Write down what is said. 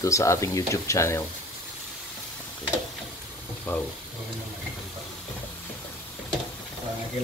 Sa ating YouTube channel. Okay. Wow.